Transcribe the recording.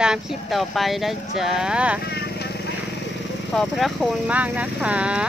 ตามคลิปต่อไปได้จ้า ขอบพระคุณมากนะคะ